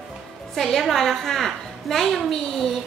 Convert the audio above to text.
เสร็จเรียบร้อยแล้วค่ะ แม่ยังมี